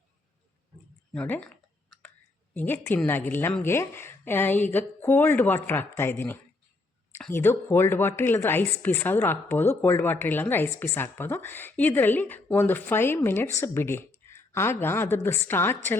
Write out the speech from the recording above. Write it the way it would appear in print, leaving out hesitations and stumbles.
ನೋಡಿ, ಹೀಗೆ ತಿನ್ನಾಗಿಲ್ಲ ನಮಗೆ. ಈಗ ಕೋಲ್ಡ್ ವಾಟ್ರ್ ಹಾಕ್ತಾಯಿದ್ದೀನಿ. ಇದು ಕೋಲ್ಡ್ ವಾಟ್ರ್ ಇಲ್ಲಾಂದರೆ ಐಸ್ ಪೀಸ್ ಆದರೂ ಹಾಕ್ಬೋದು. ಕೋಲ್ಡ್ ವಾಟ್ರ್ ಇಲ್ಲಾಂದರೆ ಐಸ್ ಪೀಸ್ ಹಾಕ್ಬೋದು. ಇದರಲ್ಲಿ ಒಂದು 5 ಮಿನಿಟ್ಸ್ ಬಿಡಿ. ಆಗ ಅದ್ರದ್ದು ಸ್ಟಾರ್ಚ್.